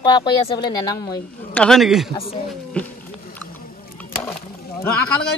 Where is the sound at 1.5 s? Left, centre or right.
Centre.